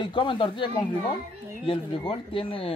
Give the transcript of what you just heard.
Y comen tortilla con frijol. Y el frijol tiene.